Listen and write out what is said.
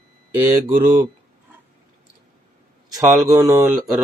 A group, Cholgunul.